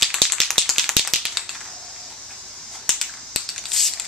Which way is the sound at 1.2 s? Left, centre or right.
Centre.